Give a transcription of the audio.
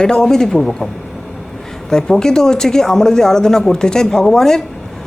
এটা অবিধিপূর্বকম। তাই প্রকৃত হচ্ছে কি, আমরা যদি আরাধনা করতে চাই ভগবানের